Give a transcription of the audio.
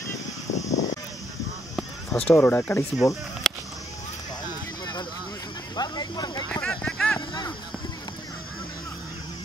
First ஓவரோட கடைசி பால்.